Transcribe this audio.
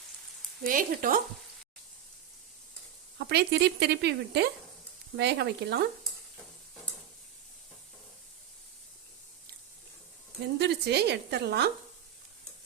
வேகட்டும். அப்படியே திருப்பி திருப்பி விட்டு வேக வைக்கலாம். வெந்துருச்சு, எடுத்துடலாம்.